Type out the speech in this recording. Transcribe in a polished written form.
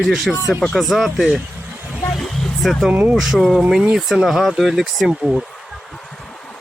Вирішив це показати. Це тому, що мені це нагадує Люксембург.